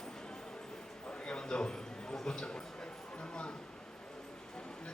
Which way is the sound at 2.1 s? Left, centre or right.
Centre.